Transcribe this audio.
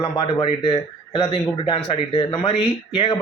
பாட்டு பாடிட்டு எல்லாத்தையும் கூப்பிட்டு டான்ஸ் ஆடிட்டு இந்த மாதிரி ஏகப்பட்ட.